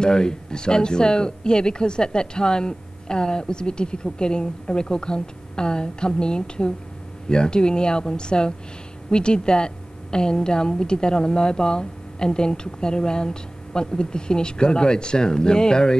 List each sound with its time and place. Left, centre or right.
0.0 s speech: left